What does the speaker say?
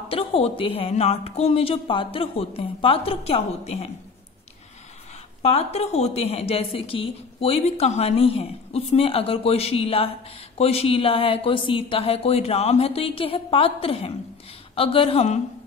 पात्र होते हैं नाटकों में, जो पात्र होते हैं, पात्र क्या होते हैं? पात्र होते हैं जैसे कि कोई भी कहानी है उसमें अगर कोई शीला है, कोई सीता है, कोई राम है, तो ये क्या है? पात्र है। अगर हम